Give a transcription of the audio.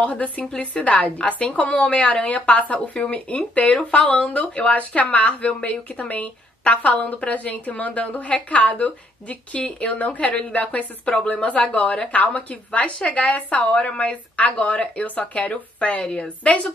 Da simplicidade. Assim como o Homem-Aranha passa o filme inteiro falando, eu acho que a Marvel meio que também tá falando pra gente, mandando um recado de que eu não quero lidar com esses problemas agora. Calma que vai chegar essa hora, mas agora eu só quero férias. Desde o